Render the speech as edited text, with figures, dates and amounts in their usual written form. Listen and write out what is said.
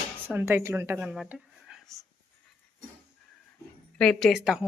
So అంతా ఇట్లుంటుంది అనమాట. రేపు చేస్తాము.